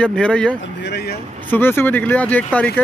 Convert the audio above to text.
अंधेरा ही है, अंधेरा ही है। सुबह सुबह निकले, आज 1 तारीख है।